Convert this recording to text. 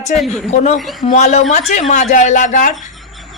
আছে কোনো মলম আছে মাজায় লাগার?